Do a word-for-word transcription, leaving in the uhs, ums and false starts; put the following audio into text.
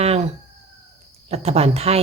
าง รัฐบาลไทย